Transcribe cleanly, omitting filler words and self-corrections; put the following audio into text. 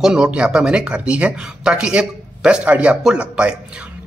Note यहाँ पर मैंने कर दी है ताकि एक बेस्ट आइडिया आपको लग पाए।